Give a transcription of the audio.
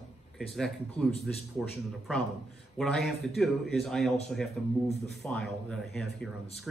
Okay, so that concludes this portion of the problem. What I have to do is I also have to move the file that I have here on the screen.